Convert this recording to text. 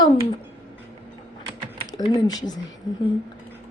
Ölmemişiz.